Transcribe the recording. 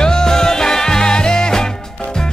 Nobody.